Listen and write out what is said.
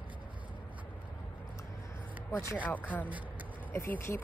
What's your outcome? If you keep